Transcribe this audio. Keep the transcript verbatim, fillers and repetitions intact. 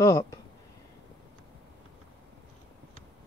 Up.